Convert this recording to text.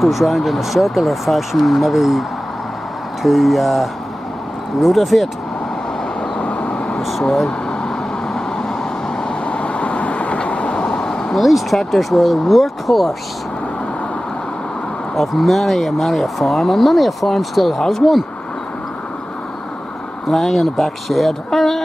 Goes round in a circular fashion, maybe to rotivate the soil. Now these tractors were the workhorse of many and many a farm, and many a farm still has one lying in the back shed, or